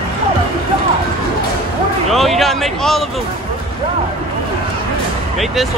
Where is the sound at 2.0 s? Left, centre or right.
Centre.